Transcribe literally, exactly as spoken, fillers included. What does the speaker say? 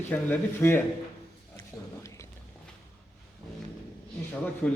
Kendilerini köye açıyorlar. Ee, İnşallah köy.